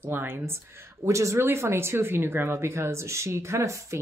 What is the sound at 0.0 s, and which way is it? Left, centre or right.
Speech, right.